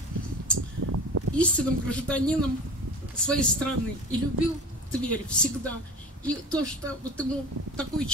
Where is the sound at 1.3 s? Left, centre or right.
Centre.